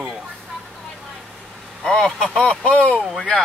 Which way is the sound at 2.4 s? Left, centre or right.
Left.